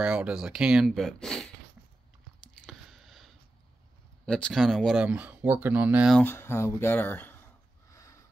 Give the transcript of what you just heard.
Out as I can, but that's kind of what I'm working on now. We got our